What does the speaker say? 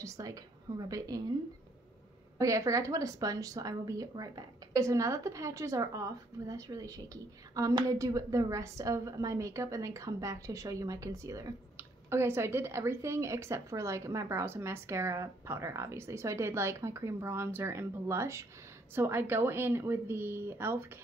Just like rub it in. Okay, I forgot to wet a sponge, so I will be right back. Okay, so now that the patches are off, well, that's really shaky. I'm gonna do the rest of my makeup and then come back to show you my concealer. Okay, so I did everything except for like my brows and mascara, powder, obviously. So I did like my cream bronzer and blush. So I go in with the e.l.f.